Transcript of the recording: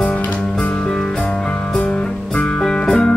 (no speech)